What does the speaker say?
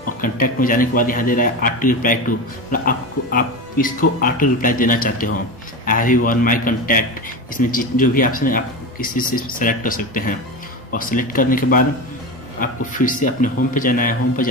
और कंटेक्ट में जाने के बाद यहाँ दे रहा है auto reply to, मतलब आपको आप इसको ऑटो रिप्लाई देना चाहते हो। I have one my contact, इसमें जो भी ऑप्शन है आप किसी से सेलेक्ट कर सकते हैं। और सेलेक्ट करने के बाद आपको फिर से अपने होम पे जाना है। होम पर।